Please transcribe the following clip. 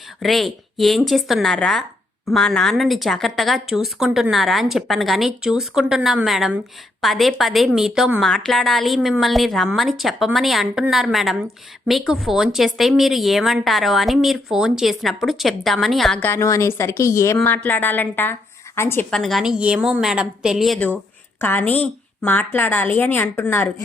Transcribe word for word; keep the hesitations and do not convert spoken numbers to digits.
రే ఏం చేస్తున్నారా, మా నాన్నని జాగ్రత్తగా చూసుకుంటున్నారా అని చెప్పాను. కానీ చూసుకుంటున్నాం మేడం, పదే పదే మీతో మాట్లాడాలి, మిమ్మల్ని రమ్మని చెప్పమని అంటున్నారు మేడం. మీకు ఫోన్ చేస్తే మీరు ఏమంటారో అని మీరు ఫోన్ చేసినప్పుడు చెప్దామని ఆగాను అనేసరికి ఏం మాట్లాడాలంట అని చెప్పాను. కానీ ఏమో మేడం తెలియదు, కానీ మాట్లాడాలి అని అంటున్నారు.